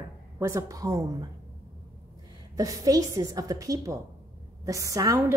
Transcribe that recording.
was a poem. The faces of the people, the sound